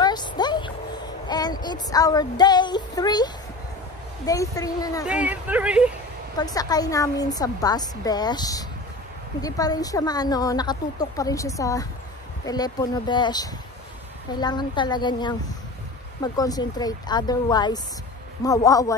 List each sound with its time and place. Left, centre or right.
0.0 s a sound: centre
1.2 s female singing: centre
4.3 s speech: centre
5.0 s speech: centre
6.3 s speech: centre